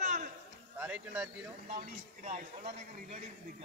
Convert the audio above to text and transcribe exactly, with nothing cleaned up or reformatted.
തലയിട്ടുണ്ടായിരിക്കും.